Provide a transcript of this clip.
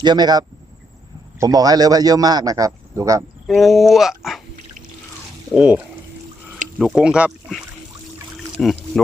เยอะไหมครับ ผมบอกให้เลยว่าเยอะมากนะครับ ดูครับ โอ้ ดูกุ้งครับ ดู